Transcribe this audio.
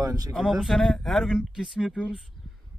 Aynı şekilde. Ama bu sene her gün kesim yapıyoruz.